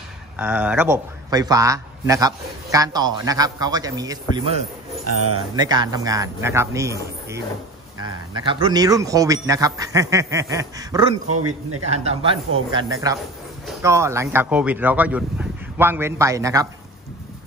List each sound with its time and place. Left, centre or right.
0.4 s a man's voice: centre
5.0 s a man's voice: right
5.6 s a man's voice: centre
11.2 s a man's voice: right
11.9 s a man's voice: right